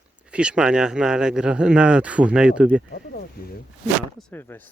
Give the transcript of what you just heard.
Fishmania na Allegro, na YouTubie. A to nawet nie wiem. No, to sobie weź.